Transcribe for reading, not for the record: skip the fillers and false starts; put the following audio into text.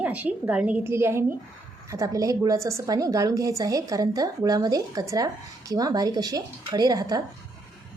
अशी गाळणी घेतलेली आहे मी. आता आपल्याला हे गुळाचं असं पाणी गाळून घ्यायचं आहे, कारण तर गुळामध्ये कचरा किंवा बारीक असे खडे राहतात.